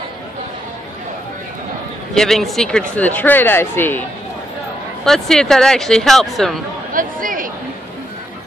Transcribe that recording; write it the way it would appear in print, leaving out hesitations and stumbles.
Giving secrets to the trade, I see. Let's see if that actually helps him. Let's see.